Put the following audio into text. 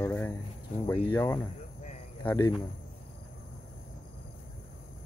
Rồi đây, chuẩn bị gió nè, tha đêm rồi.